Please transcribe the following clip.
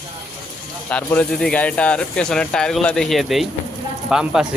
তারপরে যদি গাড়িটার পেছনের টায়ারগুলো দেখিয়ে দেই, বাম পাশে।